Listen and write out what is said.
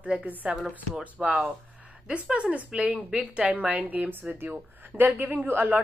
The deck is Seven of Swords. Wow. This person is playing big time mind games with you. They're giving you a lot.